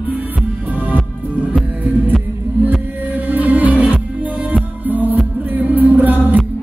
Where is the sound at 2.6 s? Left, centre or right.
Right.